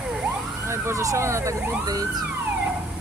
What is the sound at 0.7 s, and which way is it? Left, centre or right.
Speech, right.